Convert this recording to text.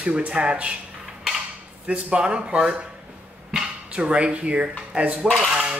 To attach this bottom part to right here, as well